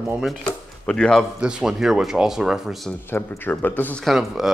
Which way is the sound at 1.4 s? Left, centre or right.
Centre.